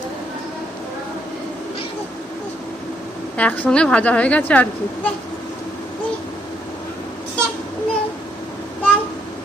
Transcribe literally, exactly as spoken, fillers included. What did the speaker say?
একসঙ্গে ভাজা হয়ে গেছে আর কি।